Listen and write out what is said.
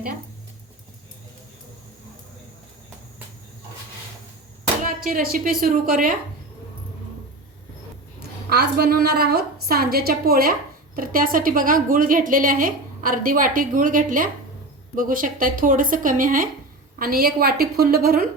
चला आजची रेसिपी सुरू करूया. आज बनवणार आहोत सांज्याच्या पोळ्या. तर त्यासाठी बघा गूळ घेतलेले आहे, अर्धी वाटी गूळ घेतल्या, बघू शकताय थोडंसं कमी आहे, आणि एक वाटी फुल भरून.